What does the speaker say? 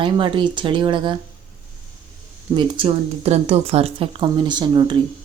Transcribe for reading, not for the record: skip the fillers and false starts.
Try ಮಾಡಿರಿ ಈ ಚಳಿ ಒಳಗೆ. ಮಿರ್ಚಿ ಒಂದಿದ್ರಂತೂ ಪರ್ಫೆಕ್ಟ್ ಕಾಂಬಿನೇಷನ್ ನೋಡ್ರಿ.